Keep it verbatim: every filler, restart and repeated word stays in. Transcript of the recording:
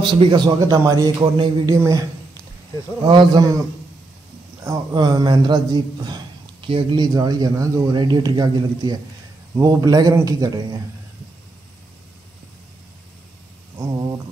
आप सभी का स्वागत है हमारी एक और नई वीडियो में। आज हम महिंद्रा जीप की अगली जाली है ना, जो रेडिएटर के आगे लगती है, वो ब्लैक रंग की कर रहे हैं। और।